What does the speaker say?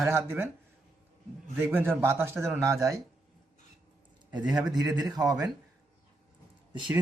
হাত দিবেন, দেখবেন যেন বাতাসটা যেন না যায়। যেভাবে ধীরে ধীরে খাওয়াবেন। সিরিঞ্জ।